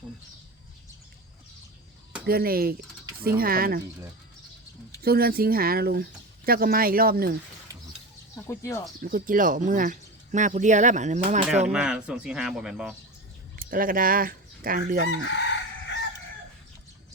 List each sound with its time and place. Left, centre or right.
2.2 s speech: right
5.0 s speech: right
8.4 s speech: centre
9.0 s speech: right
11.7 s speech: centre
13.6 s chicken: right